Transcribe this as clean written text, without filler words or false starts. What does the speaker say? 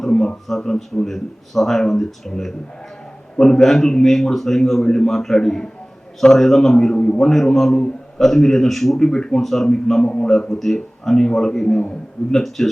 మాకు సహకరించడం లేదు, సహాయం అందించడం లేదు. కొన్ని బ్యాంకులకు మేము కూడా స్వయంగా వెళ్ళి మాట్లాడి, సార్ ఏదన్నా మీరు ఇవ్వండి రుణాలు, కాకపోతే మీరు ఏదైనా షూరిటీ పెట్టుకోండి సార్ మీకు నమ్మకం లేకపోతే అని వాళ్ళకి మేము విజ్ఞప్తి.